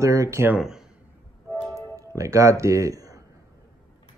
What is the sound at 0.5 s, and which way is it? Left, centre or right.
Speech, centre.